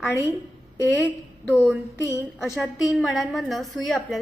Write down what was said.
आणि 1 2 3 अशा 3 मण्यांमधनं सुई आपल्याला.